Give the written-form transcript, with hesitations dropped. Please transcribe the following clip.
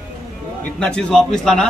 इतना चीज वापस लाना।